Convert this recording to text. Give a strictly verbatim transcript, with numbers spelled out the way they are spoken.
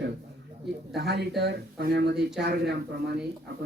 एक दहा लिटर पाण्यामध्ये चार ग्रॅम प्रमाणे आपण.